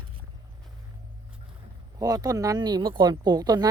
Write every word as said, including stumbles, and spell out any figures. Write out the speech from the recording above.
เพราะว่าต้นนั้นนี่เมื่อก่อนปลูกต้นนั้น